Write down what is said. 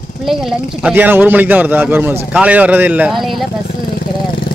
பிள்ளைங்க லஞ்சு மத்தியானம் 1 மணிக்கு தான் வருதா கவர்மெண்ட் பஸ்? காலையில் வர்றதே இல்லை. காலையில் பஸ்ஸு கிடையாது.